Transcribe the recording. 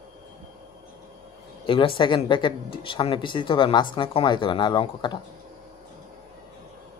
এগুলো second bracket সামনে পিছিয়ে দিতে হবে আর মাঝখানে কমা দিতে হবে, না অঙ্ক কাটা।